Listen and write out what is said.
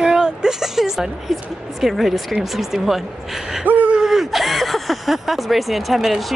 Girl, this is fun. He's getting ready to scream 61. I was racing in 10 minutes. She